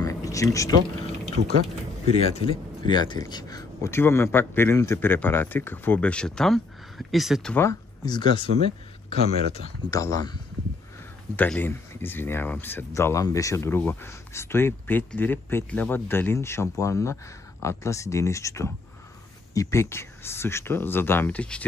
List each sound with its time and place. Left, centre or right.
0.0 s a sound: centre
1.4 s speech: right
2.2 s speech: centre
9.8 s speech: centre